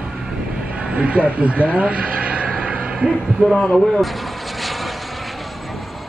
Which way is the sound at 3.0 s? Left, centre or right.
Centre.